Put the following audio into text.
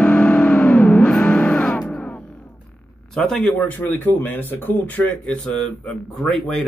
So I think it works really cool, man. It's a cool trick. It's a great way